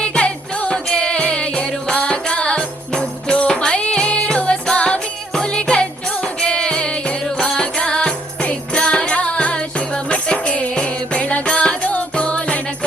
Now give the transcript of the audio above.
ಗದ್ದುಗೆ ಎರುವಾಗ ಮುದ್ದು ಮೈರುವ ಸ್ವಾಮಿ ಹುಲಿಗದ್ದುಗೆ ಎರುವಾಗ ಸಿದ್ದಾರ ಶಿವಮಠಕ್ಕೆ ಬೆಳಗಾದೋ ಕೋಲಣ.